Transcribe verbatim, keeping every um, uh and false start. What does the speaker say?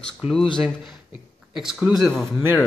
Exclusive, exclusive of mirrors.